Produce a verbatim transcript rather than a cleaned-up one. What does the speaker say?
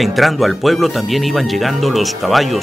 Entrando al pueblo también iban llegando los caballos.